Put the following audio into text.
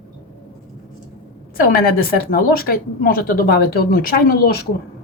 Це у мене десертна ложка, можете додати одну чайну ложку.